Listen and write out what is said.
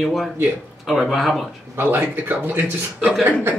Your wife? Yeah. All right, by how much? By like a couple inches. Okay.